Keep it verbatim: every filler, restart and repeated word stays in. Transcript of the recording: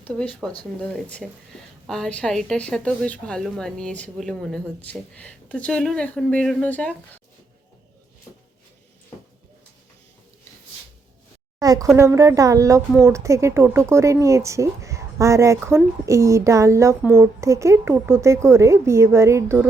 তো বেশ পছন্দ হয়েছে, আর শাড়িটার সাথেও বেশ ভালো মানিয়েছে বলে মনে হচ্ছে। তো চলুন এখন বেরোনো যাক। এখন আমরা ডানলপ মোড় থেকে টোটো করে নিয়েছি, আর এখন এই ডানলপ মোড় থেকে টোটোতে করে বিয়েবাড়ির দূর।